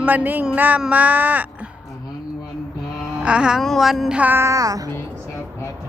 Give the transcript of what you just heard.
มะนิง นามะ Ahaṃ vandā. Ahaṃ vandā. Mi sabbadā.